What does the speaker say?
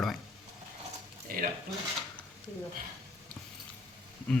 ఇదిగో.